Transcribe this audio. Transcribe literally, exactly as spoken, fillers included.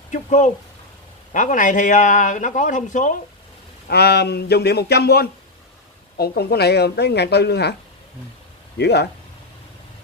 Schuko. Đó, con này thì uh, nó có thông số uh, dùng điện một trăm vôn. Ồ, con con này tới ngàn tư luôn hả? Ừ. Dữ hả?